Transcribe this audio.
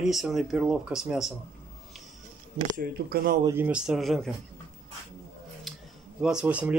Борисовны перловка с мясом. Ну все, YouTube канал Владимир Стороженко. 28 лет.